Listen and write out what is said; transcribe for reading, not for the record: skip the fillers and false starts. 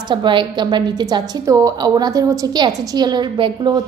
Bag আমরা নিতে চাচ্ছি। তো ওনাদের হচ্ছে কি এসেনশিয়ালের ব্যাগগুলো।